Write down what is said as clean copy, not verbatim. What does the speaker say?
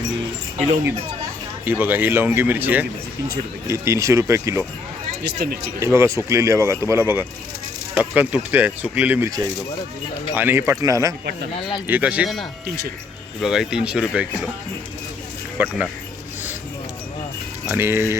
ही लवंगी मिरची. ही बघा, ही लवंगी मिरची आहे. लवंगी मिरची 300 रुपये. ही 300 रुपये किलो. नुसतं मिरची. हे बघा, सुकलेली आहे बघा, तुम्हाला बघा टक्कन तुटते आहे, सुकलेली मिरची आहे एकदम. आणि ही पटना ना? पटना. ही कशी? 300 रुपये. ही बघा, ही 300 रुपये किलो पटना. आणि.